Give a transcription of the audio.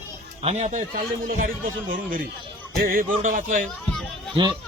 आणि आता हे चालले मुलं गाडीत बसून भरून घरी. हे हे बोर्ड वाचलाय हे.